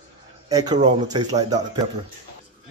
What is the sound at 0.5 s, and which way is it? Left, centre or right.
Speech, centre.